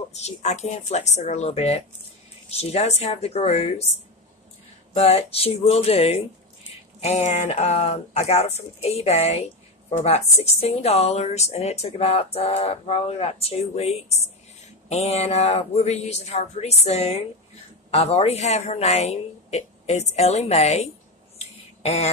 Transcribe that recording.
I can flex her a little bit. She does have the grooves, but she will do. And I got her from eBay for about $16, and it took about probably about 2 weeks. And we'll be using her pretty soon. I've already have her name. It's Ellie Mae. And